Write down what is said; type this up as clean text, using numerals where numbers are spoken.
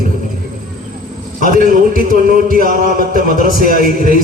അതിൽ 196-ാമത്തെ മദ്രസയായി.